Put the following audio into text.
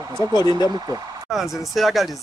Sooka olindemuko. Nze nseyagaliza.